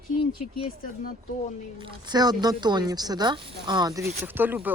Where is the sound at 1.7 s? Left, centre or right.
Centre.